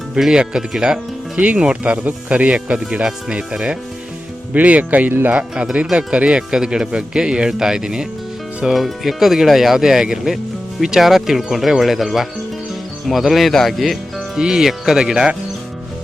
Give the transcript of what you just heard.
ಬಿಳಿ ಎಕ್ಕದ ಗಿಡ. ಹೀಗೆ ನೋಡ್ತಾ ಇರೋದು ಕರಿ ಎಕ್ಕದ ಗಿಡ ಸ್ನೇಹಿತರೆ. ಬಿಳಿ ಎಕ್ಕ ಇಲ್ಲ, ಅದರಿಂದ ಕರಿ ಎಕ್ಕದ ಗಿಡ ಬಗ್ಗೆ ಹೇಳ್ತಾ ಇದ್ದೀನಿ. ಸೊ ಎಕ್ಕದ ಗಿಡ ಯಾವುದೇ ಆಗಿರಲಿ, ವಿಚಾರ ತಿಳ್ಕೊಂಡ್ರೆ ಒಳ್ಳೇದಲ್ವಾ. ಮೊದಲನೇದಾಗಿ ಈ ಎಕ್ಕದ ಗಿಡ.